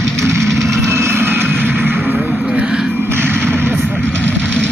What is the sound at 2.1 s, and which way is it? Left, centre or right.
Vehicle, centre.